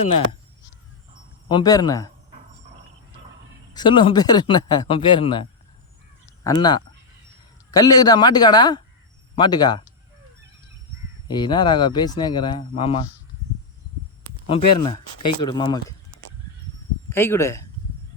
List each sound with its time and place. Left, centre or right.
0.0 s speech: centre
1.5 s speech: centre
3.8 s speech: centre
11.3 s speech: centre
15.4 s speech: centre
17.1 s speech: centre